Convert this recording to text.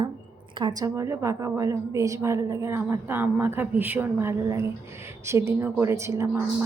কাঁচা বলো পাকা বলো বেশ ভালো লাগে। আর আমার তো আম মাখা ভীষণ ভালো লাগে, সেদিনও করেছিলাম আম।